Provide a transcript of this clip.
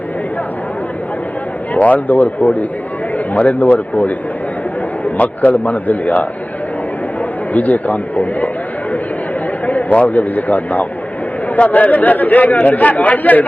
வாழ்ந்தவர் கோடி, மறைந்தவர் கோடி, மக்கள் மனதில் யார்? விஜயகாந்த் போன்றோர். வாழ்க விஜயகாந்த் நாம். நன்றி.